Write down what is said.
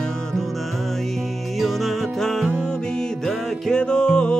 などないような旅だけど。